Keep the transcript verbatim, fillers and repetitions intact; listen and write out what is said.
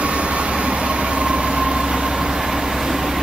(no speech)